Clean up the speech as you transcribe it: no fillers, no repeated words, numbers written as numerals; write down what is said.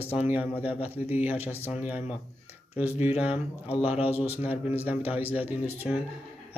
Canlı yayıma dəvətlidir. Hər kəs canlı yayıma gözləyirəm. Allah razı olsun hər birinizdən bir daha izlədiyiniz üçün.